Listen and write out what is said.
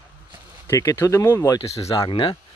Ticket to the Moon wolltest du sagen, ne?